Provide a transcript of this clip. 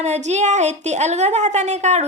जी आहेत ती अलगद हाताने काढून.